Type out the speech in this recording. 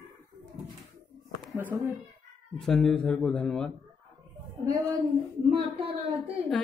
बस हो गया। संजीव सर को धन्यवाद। माता रहते।